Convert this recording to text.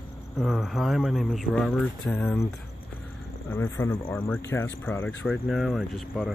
Hi, my name is Robert, and I'm in front of Armorcast Products right now. I just bought a